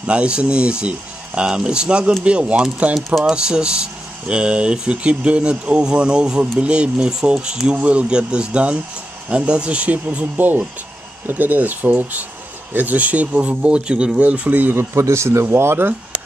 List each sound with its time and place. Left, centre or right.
0.0 s speech: right
7.7 s speech: right
14.5 s speech: right
14.8 s a man's voice: right
15.5 s speech: right